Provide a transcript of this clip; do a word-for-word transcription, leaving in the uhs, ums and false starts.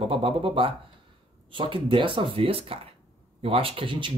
Bababá, bababá. Só que dessa vez, cara, eu acho que a gente